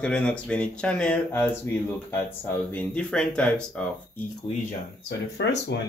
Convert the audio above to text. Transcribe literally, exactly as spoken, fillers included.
To Lennox Bennett channel as we look at solving different types of equation. So the first one